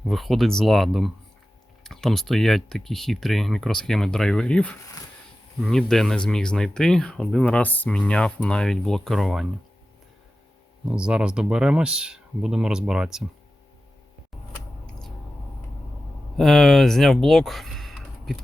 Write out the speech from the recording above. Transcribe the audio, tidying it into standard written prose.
Виходить з ладу. Там стоять такі хитрі мікросхеми драйверів. Ніде не зміг знайти. Один раз міняв навіть блок керування. Ну, зараз доберемось, будемо розбиратися. Зняв блок.